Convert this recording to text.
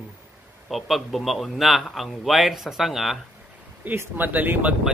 O pag bumaon na ang wire sa sanga is madaling.